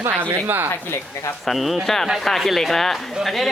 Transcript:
ท่าขี้เหล็ก ท่าขี้เหล็กนะครับ สัญชาติท่าขี้เหล็กนะฮะ